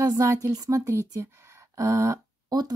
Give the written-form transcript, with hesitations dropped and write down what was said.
Показатель, смотрите, от